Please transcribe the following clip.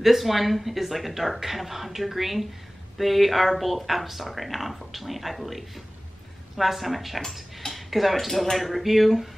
This one is like a dark kind of hunter green. They are both out of stock right now, unfortunately, I believe. Last time I checked, because I went to go write a review.